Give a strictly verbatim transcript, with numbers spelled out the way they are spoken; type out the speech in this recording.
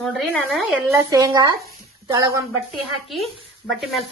ನೋಡ್ರಿ, ನಾನು ಎಲ್ಲ ಶೇಂಗಾ ತೆಳಗೊಂದ್ ಬಟ್ಟಿ ಹಾಕಿ ಬಟ್ಟಿ ಮೇಲೆ.